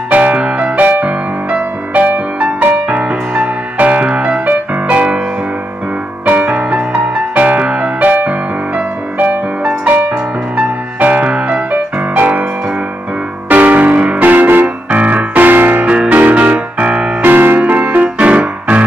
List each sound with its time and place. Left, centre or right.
0.1 s music: right
6.2 s music: right
8.1 s music: right
10.6 s music: right
11.7 s music: right
13.5 s keyboard: right
16.1 s music: right
17.2 s music: right